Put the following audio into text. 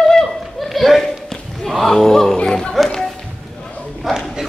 Oh, ja.